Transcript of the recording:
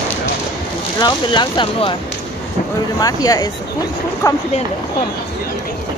Ich laufe langsam nur. Und die Marke hier ist gut, gut kommt den, komm.